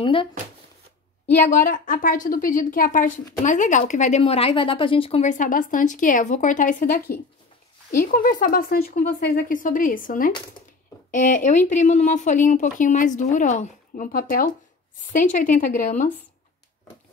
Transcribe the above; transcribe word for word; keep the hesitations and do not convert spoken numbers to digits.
Ainda. E agora a parte do pedido, que é a parte mais legal, que vai demorar e vai dar pra gente conversar bastante, que é, eu vou cortar esse daqui. E conversar bastante com vocês aqui sobre isso, né? É, eu imprimo numa folhinha um pouquinho mais dura, ó, um papel cento e oitenta gramas.